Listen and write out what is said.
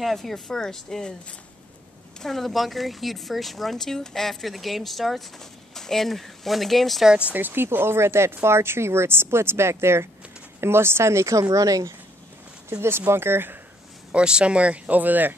Have here first is kind of the bunker you'd first run to after the game starts. And when the game starts, there's people over at that far tree where it splits back there. And most of the time they come running to this bunker or somewhere over there.